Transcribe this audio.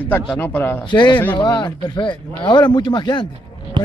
Intacta, ¿no? Para sí, más vale, perfecto. Ahora mucho más que antes.